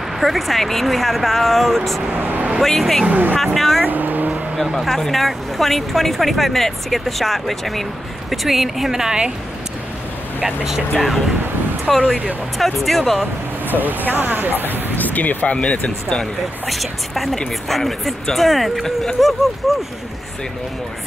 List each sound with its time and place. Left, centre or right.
0.2 s speech: centre
2.1 s speech: right
2.6 s speech: centre
3.1 s speech: right
3.5 s speech: centre
3.8 s vehicle: right
4.7 s speech: centre
10.4 s speech: centre
12.0 s speech: right
12.5 s speech: centre
13.7 s speech: right
15.0 s music: left
15.5 s speech: left
16.6 s speech: centre